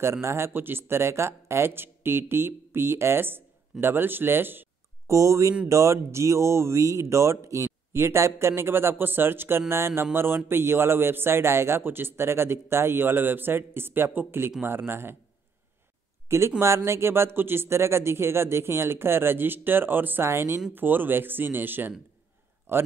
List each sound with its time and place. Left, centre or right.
0.0 s a man's voice: right
5.0 s a man's voice: right
16.3 s a man's voice: right